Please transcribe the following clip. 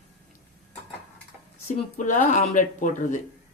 சிம்பிளாக ஆம்லெட் போடுறது.